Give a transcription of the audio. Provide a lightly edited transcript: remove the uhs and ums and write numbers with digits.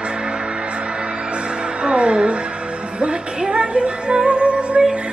Oh. Why can't you hold me?